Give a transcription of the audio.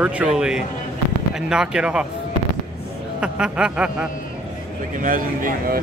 Virtually and knock it off. Like imagine being